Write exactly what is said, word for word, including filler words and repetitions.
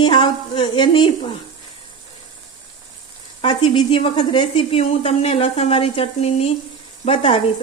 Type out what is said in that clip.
એની પાછી બીજી વખત રેસીપી હું તમને લસણવાળી ચટણીની બતાવીશ.